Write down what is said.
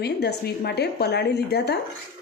મેં 10 મિનિટ માટે પલાળી લીધા હતા.